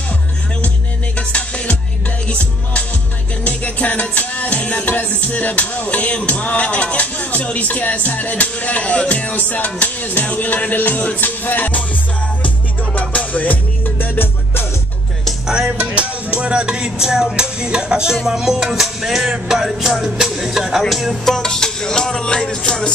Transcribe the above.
And when that nigga stop, they like Dougie some more. I'm like a nigga kinda tired, and I pass it to the bro in ball. Show these cats how to do that. Down south dance, now we learned a little too fast. He go by Bubba and he hit that devil thunder. I ain't from Dallas, but I D-town boogie. I show my moves up to everybody trying to do it. I lead the functions and all the ladies trying to.